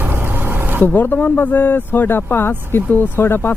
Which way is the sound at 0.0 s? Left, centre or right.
Right.